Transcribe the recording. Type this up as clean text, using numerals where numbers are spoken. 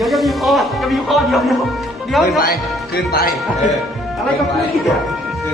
ดี๋ยวจะมีคอจะมีคอเดี๋ยวเดี๋ยวเดี๋ยว ขึ้นไป ขึ้นไป เออ อะไรกับกูเนี่ย